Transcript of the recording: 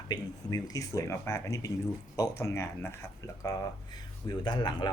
เป็นวิวที่สวยมากๆ อันนี้เป็นวิวโต๊ะทำงานนะครับ แล้วก็วิวด้านหลังเรา